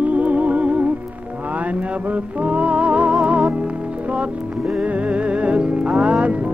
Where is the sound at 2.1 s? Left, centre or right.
Right.